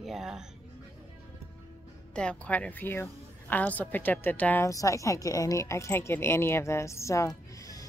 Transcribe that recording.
Yeah, they have quite a few. I also picked up the Dove, so I can't get any of this. So.